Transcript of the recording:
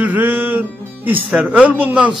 Sürün, ister öl bundan.